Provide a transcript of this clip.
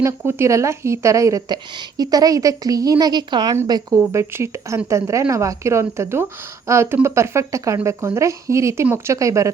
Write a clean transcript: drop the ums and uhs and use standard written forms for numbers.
ಕೂತಿರಲ್ಲ, ಈ ಥರ ಇರುತ್ತೆ. ಈ ಥರ ಇದೆ ಕ್ಲೀನಾಗಿ ಕಾಣಬೇಕು ಬೆಡ್ಶೀಟ್ ಅಂತಂದರೆ, ನಾವು ಹಾಕಿರೋ ಅಂಥದ್ದು ತುಂಬ ಪರ್ಫೆಕ್ಟಾಗಿ ಕಾಣಬೇಕು ಅಂದರೆ ಈ ರೀತಿ ಮೊಚ್ಚಕಾಯಿ ಬರುತ್ತೆ.